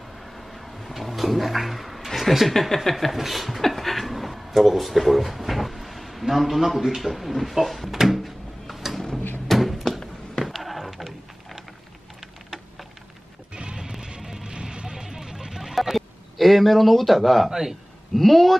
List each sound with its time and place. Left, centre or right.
0.3 s a sound: centre
2.0 s chuckle: centre
7.0 s drawer open or close: centre
9.5 s a sound: centre
13.5 s music: right; by 17.5 s centre
17.5 s a man's voice: centre
18.1 s speech: centre